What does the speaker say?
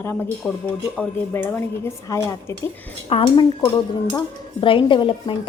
ಆರಾಮಾಗಿ ಕೊಡ್ಬೋದು, ಅವ್ರಿಗೆ ಬೆಳವಣಿಗೆಗೆ ಸಹಾಯ ಆಗ್ತೈತಿ. ಆಲ್ಮಂಡ್ ಕೊಡೋದ್ರಿಂದ ಬ್ರೈನ್ ಡೆವಲಪ್ಮೆಂಟ್.